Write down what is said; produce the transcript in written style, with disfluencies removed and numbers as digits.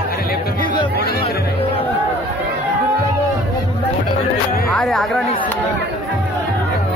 अरे आग्रा.